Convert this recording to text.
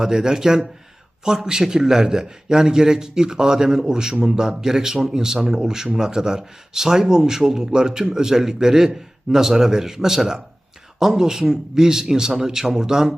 Ederken farklı şekillerde, yani gerek ilk Adem'in oluşumundan gerek son insanın oluşumuna kadar sahip olmuş oldukları tüm özellikleri nazara verir. Mesela andolsun biz insanı çamurdan.